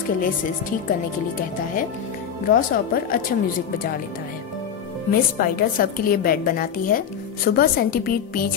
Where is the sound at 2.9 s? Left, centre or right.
Left.